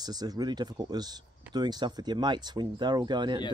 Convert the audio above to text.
It's really difficult is doing stuff with your mates when they're all going out and